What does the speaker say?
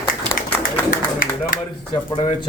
అయితే మనం విడమరిచి చెప్పడమే.